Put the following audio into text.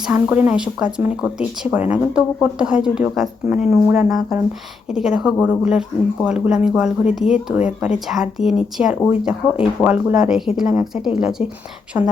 স্নান করে না এসব কাজ মানে করতে ইচ্ছে করে না, কিন্তু তবু করতে হয়, যদিও কাজ মানে নোংরা না। কারণ এদিকে দেখো গরুগুলোর পোয়ালগুলো আমি গোয়াল ঘরে দিয়ে তো একবারে ঝাড় দিয়ে নিচ্ছি। আর ওই দেখো এই পোয়ালগুলো রেখে দিলাম এক সাইডে, এগুলো হচ্ছে সন্ধ্যা।